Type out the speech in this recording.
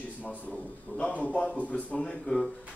Масу розвитку. В даному випадку представник.